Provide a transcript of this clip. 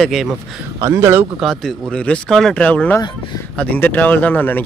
KMF அந்த அளவுக்கு காற்று. ஒரு ரிஸ்க்கான ட்ராவல்னால் அது இந்த ட்ராவல் தான் நான் நினைக்கிறேன்.